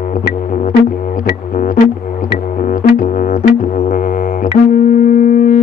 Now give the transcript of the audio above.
(no speech)